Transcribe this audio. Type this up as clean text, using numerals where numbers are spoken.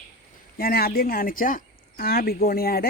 ഞാൻ ആദ്യം കാണിച്ച ആ ബിഗോണിയയുടെ